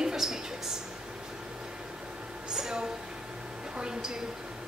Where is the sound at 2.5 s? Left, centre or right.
Centre.